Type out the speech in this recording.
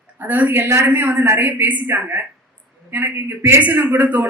அதாவது எல்லாருமே வந்து நிறைய பேசிட்டாங்க. எனக்கு இங்க பேசணும் கூட தோணும்.